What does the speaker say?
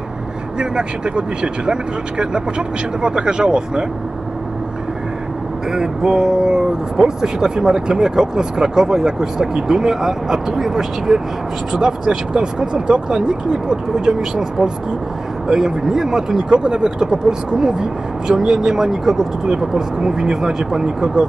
Nie wiem, jak się tego odniesiecie. Dla mnie troszeczkę, na początku się wydawało trochę żałosne, bo w Polsce się ta firma reklamuje jako okno z Krakowa i jakoś z takiej dumy, a tu właściwie sprzedawcy, ja się pytam, skąd są te okna, nikt nie odpowiedział mi, że są z Polski. Ja mówię, nie ma tu nikogo, nawet kto po polsku mówi. Wziął, nie, nie ma nikogo, kto tutaj po polsku mówi, nie znajdzie pan nikogo.